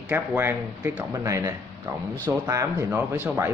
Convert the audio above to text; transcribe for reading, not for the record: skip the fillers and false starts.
Cáp quang cái cổng bên này nè, cổng số 8 thì nối với số 7.